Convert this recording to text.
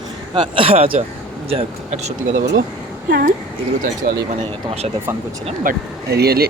আচ্ছা, যাই হোক, একটা সত্যি কথা বলবো? হ্যাঁ। এগুলো তো অ্যাকচুয়ালি মানে তোমার সাথে ফান করছিলাম, বাট রিয়েলি।